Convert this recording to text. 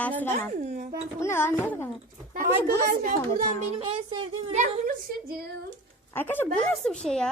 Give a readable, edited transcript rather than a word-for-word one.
Ben süremem. Bu ne lan? Ne kadar? Arkadaşlar, bu nasıl bir fondöten? Arkadaşlar, buradan benim en sevdiğim ürün. Ben bunu süreceğim. Arkadaşlar, bu nasıl bir şey ya?